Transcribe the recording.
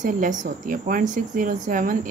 से लेस होती है। 0.607।